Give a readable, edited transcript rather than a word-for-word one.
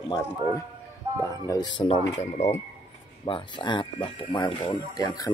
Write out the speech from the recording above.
ម៉ែបងប្អូនបាទនៅស្នំតែម្ដងបាទស្អាតបាទពុកម៉ែបងប្អូនទាំង។